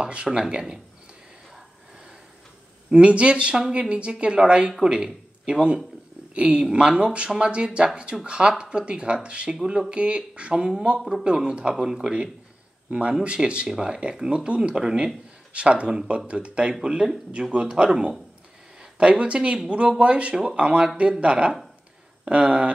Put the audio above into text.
বাসনা জ্ঞানে। নিজের সঙ্গে নিজেকে লড়াই করে এবং এই মানব সমাজের যা কিছু ঘাত প্রতিঘাত সেগুলোকে সম্যক রূপে অনুধাবন করে মানুষের সেবা এক নতুন ধরনের সাধন পদ্ধতি। তাই বললেন যুগধর্ম। তাই বলছেন এই বুড়ো বয়সেও আমাদের দ্বারা।